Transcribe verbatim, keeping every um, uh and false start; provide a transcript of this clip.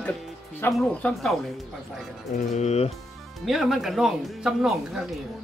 ซ้ำลูกซ้ำเต้าเลยไปไฟกัน เออ เมียมันกับน้องซ้ำน้องข้างนี้.